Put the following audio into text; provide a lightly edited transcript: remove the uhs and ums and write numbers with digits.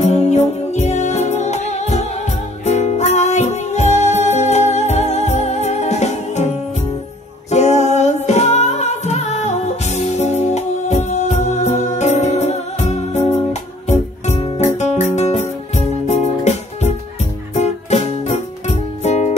Nhung nhớ anh ơi, chờ gió giao mùa.